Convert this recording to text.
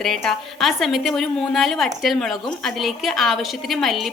കേട്ടോ. ആ സമയത്ത് ഒരു 3-4 വറ്റൽ മുളകും അതിലേക്ക് ആവശ്യത്തിന് മല്ലി.